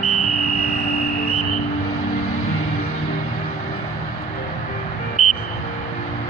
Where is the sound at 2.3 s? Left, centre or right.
Left.